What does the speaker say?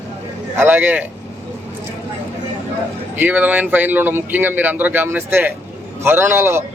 అలాగే ఈ విధమైన ఫైన్లు ఉండవు. ముఖ్యంగా మీరు అందరూ గమనిస్తే కరోనాలో